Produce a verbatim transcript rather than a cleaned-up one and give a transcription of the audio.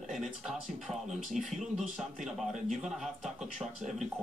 And it's causing problems. If you don't do something about it, you're gonna have taco trucks every corner.